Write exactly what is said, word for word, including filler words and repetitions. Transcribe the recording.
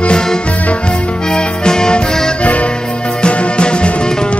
(no speech)